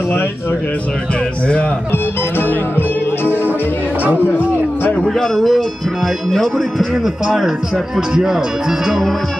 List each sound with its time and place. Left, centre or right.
1.9 s speech: left
5.0 s speech: centre
7.2 s speech: centre